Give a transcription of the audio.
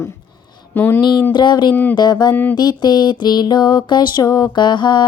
मुनीन्द्रवृन्दवन्दिते त्रिलोकशोकहारिणि।